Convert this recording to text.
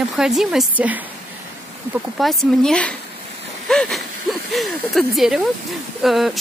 Необходимости покупать мне тут дерево.